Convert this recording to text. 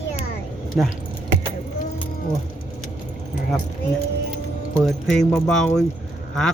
นะ โอ้ นะครับเนี่ย เปิดเพลงเบาๆหา